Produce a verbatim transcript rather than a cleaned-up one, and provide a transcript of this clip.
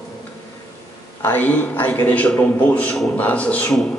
Aí a Igreja Dom Bosco, na Asa Sul.